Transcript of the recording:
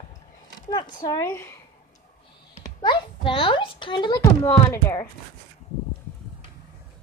Not sorry. My phone is kind of like a monitor.